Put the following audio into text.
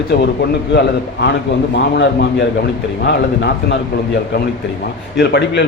ஒரு பொண்ணுக்கு அல்லது ஆணுக்கு வந்து மாமனார் மாமியார் கவனிக்க தெரியுமா, அல்லது நாத்தனார் குழந்தையார் கவனிக்க தெரியுமா? இதில் படிப்பில்.